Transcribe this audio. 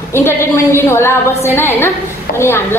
Entertainment लिनु होला अवश्य नै, होइन? अनि हामीलाई।